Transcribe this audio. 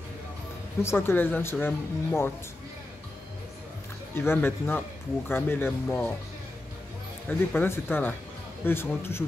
Une fois que les âmes seraient mortes, il va maintenant programmer les morts. C'est-à-dire que pendant ce temps-là, eux seront toujours.